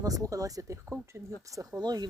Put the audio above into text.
Наслухалася тих коучингів, психологів.